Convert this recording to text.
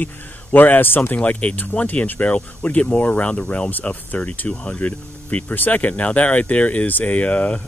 Whereas something like a 20-inch barrel would get more around the realms of 3,200 feet per second. Now that right there is a